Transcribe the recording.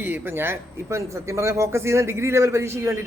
ഇപ്പം ഞാൻ സത്യം പറഞ്ഞാൽ ഫോക്കസ് ചെയ്യുന്ന ഡിഗ്രി ലെവൽ പരീക്ഷയ്ക്ക് വേണ്ടി.